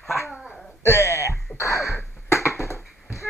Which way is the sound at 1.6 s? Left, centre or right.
Left.